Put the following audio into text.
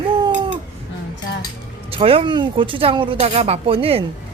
어머, 자. 저염 고추장으로다가 맛보는.